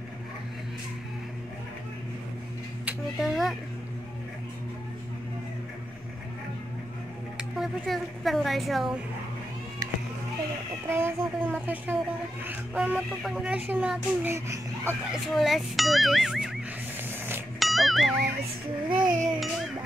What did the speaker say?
Ito nga. Hindi pa siya natanggal, so try natin kung matatanggal or matatanggal siya natin. Okay, so let's do this. Okay, let's do this.